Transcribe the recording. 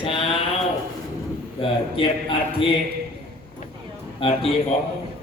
เช้า เก็บอัฐิ อัฐิของ